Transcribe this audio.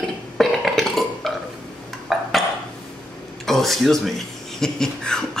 Oh, excuse me.